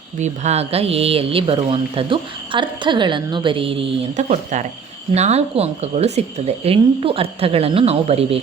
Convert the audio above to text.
ವಿಭಾಗ ಎಯಲ್ಲಿ ಬರುವಂಥದ್ದು ಅರ್ಥಗಳನ್ನು ಬರೀರಿ ಅಂತ ಕೊಡ್ತಾರೆ. 4 ಅಂಕಗಳು ಸಿಗ್ತದೆ. 8 ಅರ್ಥಗಳನ್ನು ನಾವು ಬರಿಬೇಕು.